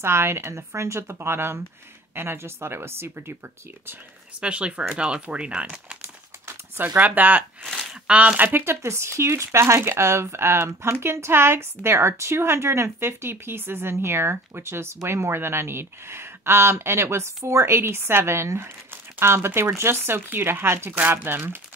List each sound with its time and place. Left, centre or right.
0.0 s speech: right
4.4 s speech: centre
7.0 s speech: right
8.8 s speech: right